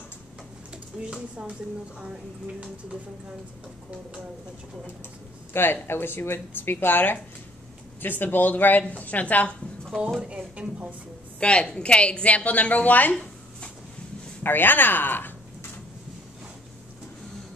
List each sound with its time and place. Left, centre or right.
1.0 s speech: centre
5.5 s speech: left
10.2 s speech: right
11.3 s a woman's voice: left
13.1 s a sound: centre
14.4 s speech: left